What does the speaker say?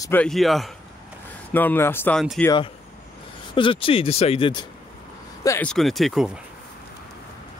This bit here, normally I stand here, there's a tree decided that it's going to take over.